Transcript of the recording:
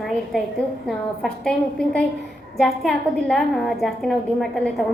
ಚೆನ್ನಾಗಿರ್ತಾಯಿತ್ತು. First time ಉಪ್ಪಿನಕಾಯಿ ಜಾಸ್ತಿ ಹಾಕೋದಿಲ್ಲ, ಜಾಸ್ತಿ ನಾವು ಡಿಮಾರ್ಟಲ್ಲೇ.